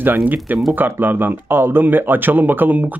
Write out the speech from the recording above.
Yüzden gittim bu kartlardan aldım ve açalım bakalım bu.